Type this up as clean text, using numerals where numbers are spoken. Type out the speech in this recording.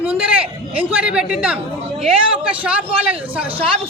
ముందరే ఎంక్వైరీ పెట్టిద్దాం. ఏ ఒక్క షాప్ వాళ్ళ షాప్.